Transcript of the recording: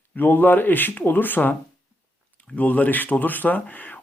Yollar eşit olursa.